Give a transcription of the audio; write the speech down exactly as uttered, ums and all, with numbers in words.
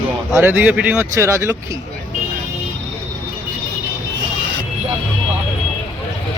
আর এদিকে ফিটিং হচ্ছে রাজলক্ষ্মী।